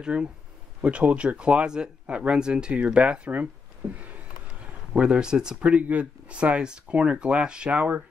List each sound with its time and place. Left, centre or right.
0.0 s speech: centre
4.9 s speech: centre